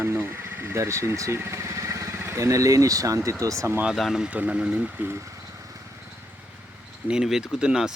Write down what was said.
నన్ను దర్శించి ఎనలేని శాంతితో సమాధానంతో నన్ను నింపి నేను వెతుకుతున్న.